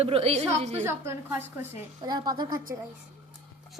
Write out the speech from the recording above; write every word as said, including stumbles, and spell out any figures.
এই শক্ত শক্ত, মানে খসখসে। ওরা পাথর খাচ্ছে গাইস।